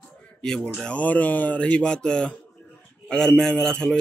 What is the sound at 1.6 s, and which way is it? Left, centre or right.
Speech, centre.